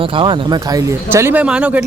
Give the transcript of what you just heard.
ખાવાના, અમે ખાઈ લઈએ. ચલી ભાઈ, માનો કેટલી.